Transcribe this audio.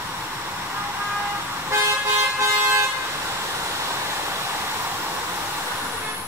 (no speech)